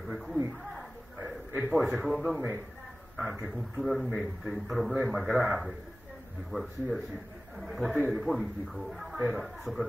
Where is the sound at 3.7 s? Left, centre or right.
Centre.